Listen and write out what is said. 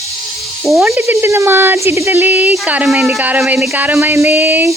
ఓంటి తింటుందమ్మా చిట్టి తల్లి. కారమైంది కారమైంది కారమైంది.